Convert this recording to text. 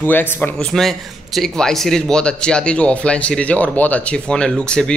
2X, पर उसमें एक Y series बहुत अच्छी आती है जो ऑफलाइन सीरीज है और बहुत अच्छी फ़ोन है लुक से भी।